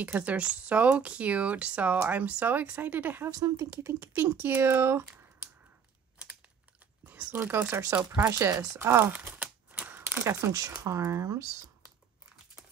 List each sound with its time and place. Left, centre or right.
0.0 s speech: centre
3.3 s speech: right
7.1 s speech: right
7.7 s speech: right
9.1 s a sound: right
10.8 s speech: right